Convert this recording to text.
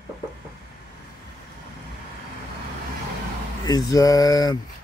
Is.